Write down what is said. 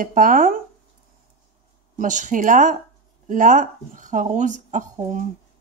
פעם משחילה לחרוז החום.